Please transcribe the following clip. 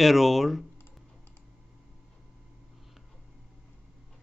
Error.